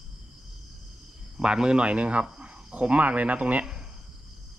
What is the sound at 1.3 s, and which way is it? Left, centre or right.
Speech, right.